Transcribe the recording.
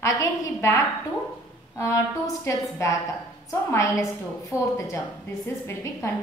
Again he back to 2 steps back. So minus 2, fourth jump. This is will be